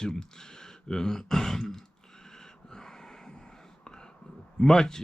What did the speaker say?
Мать.